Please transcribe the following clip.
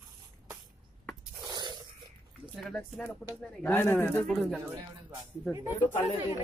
दुसरीकडे लक्ष नाही ना, कुठंच नाही ना. नाही, नाही, नाही, कुठंच नाही. तिथंच.